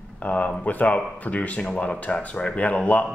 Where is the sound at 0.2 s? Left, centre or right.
Left.